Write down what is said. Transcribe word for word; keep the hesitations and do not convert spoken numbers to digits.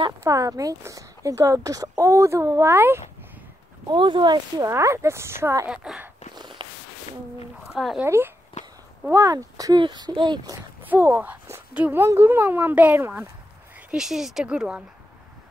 That far, me, and go just all the way, all the way through, alright? Let's try it. Alright, ready? One, two, three, four. Do one good one, one bad one. This is the good one.